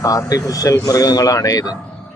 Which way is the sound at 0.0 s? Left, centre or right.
Left.